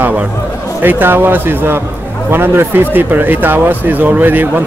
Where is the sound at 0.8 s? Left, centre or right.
Right.